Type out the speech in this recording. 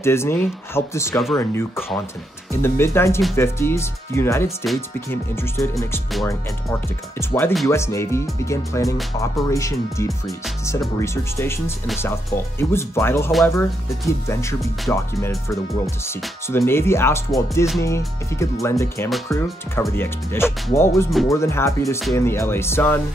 Disney helped discover a new continent. In the mid-1950s, the United States became interested in exploring Antarctica. It's why the US Navy began planning Operation Deep Freeze to set up research stations in the South Pole. It was vital, however, that the adventure be documented for the world to see. So the Navy asked Walt Disney if he could lend a camera crew to cover the expedition. Walt was more than happy to stay in the LA sun.